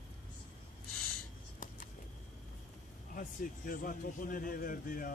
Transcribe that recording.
Ha siktir bak topu nereye verdi ya.